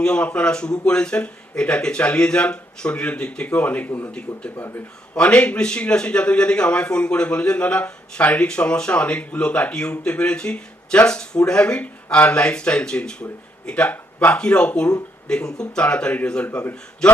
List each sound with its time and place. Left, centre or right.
0.0 s a man's voice: centre; by 4.8 s left
5.1 s a man's voice: left
13.9 s speech: left
14.3 s a man's voice: centre
16.5 s a man's voice: left